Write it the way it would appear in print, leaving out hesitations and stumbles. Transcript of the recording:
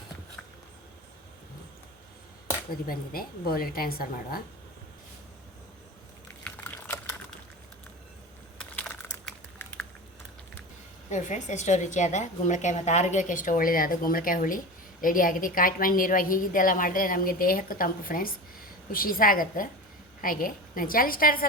ಕುದಿ ಬಂದಿದೆ, ಬೌಲಿಗೆ ಟ್ರಾನ್ಸ್ಫರ್ ಮಾಡುವ. ನೋಡಿ ಫ್ರೆಂಡ್ಸ್, ಎಷ್ಟೋ ರುಚಿಯಾದ ಗುಂಬಳಕಾಯಿ ಮತ್ತು ಆರೋಗ್ಯಕ್ಕೆ ಎಷ್ಟೋ ಒಳ್ಳೆಯದಾದ ಗುಂಬಳಕಾಯಿ ಹುಳಿ ರೆಡಿ ಆಗಿದೆ. ಕಾಟ್ ಮಾಡಿ ನೀರುವಾಗಿ ಹೀಗಿದ್ದೆಲ್ಲ ಮಾಡಿದ್ರೆ ನಮಗೆ ದೇಹಕ್ಕೂ ತಂಪು ಫ್ರೆಂಡ್ಸ್, ಖುಷಿ ಸಹ ಆಗುತ್ತೆ. ಹಾಗೆ ನನ್ನ ಚಾನಲ್ ಸ್ಟಾರ್.